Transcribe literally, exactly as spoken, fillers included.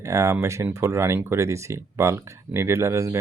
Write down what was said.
Machine full running করে দিছি, bulk needle arrangement.